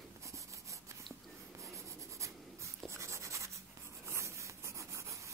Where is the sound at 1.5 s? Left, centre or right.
Right.